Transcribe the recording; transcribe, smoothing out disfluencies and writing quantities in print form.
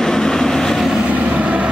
(no speech)